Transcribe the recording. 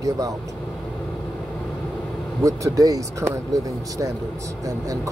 Give out with today's current living standards and